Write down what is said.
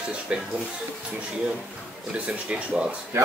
Des Spektrums zum Schirm und es entsteht schwarz. Ja.